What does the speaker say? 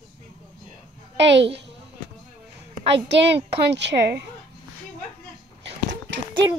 Hey, I didn't punch her. I didn't.